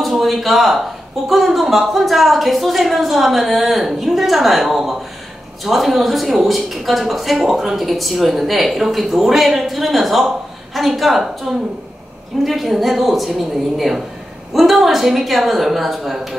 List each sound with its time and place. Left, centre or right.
0.0 s a woman's voice: centre